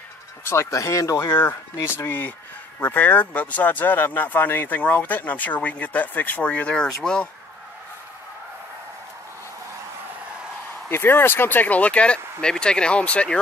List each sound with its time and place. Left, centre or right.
0.5 s speech: left
1.3 s speech: left; by 7.2 s centre
10.9 s speech: left; by 13.4 s centre